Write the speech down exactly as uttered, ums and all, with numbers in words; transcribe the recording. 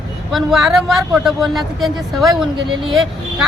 पण वारंवार खोटं बोलण्याची त्यांची सवय होऊन गेलेली आहे.